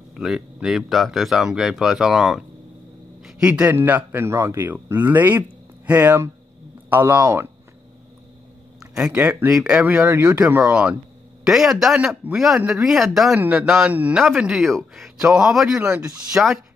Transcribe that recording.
Leave Dr. Some Gameplays alone. He did nothing wrong to you. Leave him alone. And leave every other YouTuber alone. They have done, we had done nothing to you. So how about you learn to shut